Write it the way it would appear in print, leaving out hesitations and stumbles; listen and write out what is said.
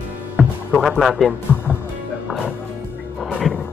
Sukat natin.